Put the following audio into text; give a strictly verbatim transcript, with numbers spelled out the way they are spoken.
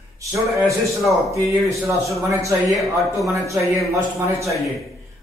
Should ऐसी सलाह होती है, ये भी सलाह। शुड माने चाहिए, ऑट टू माने चाहिए, मस्ट माने चाहिए।